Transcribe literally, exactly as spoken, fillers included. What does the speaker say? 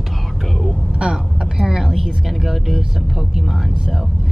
Taco. Oh, apparently he's gonna go do some Pokemon, so.